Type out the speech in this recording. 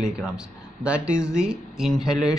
Milligrams. That is the inhalation.